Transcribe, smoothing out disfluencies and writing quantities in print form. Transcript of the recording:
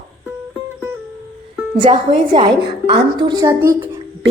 যা হয়ে যায় আন্তর্জাতিক।